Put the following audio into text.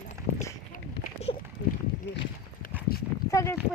सगळे.